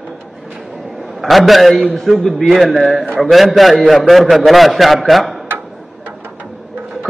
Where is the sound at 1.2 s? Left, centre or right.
Centre.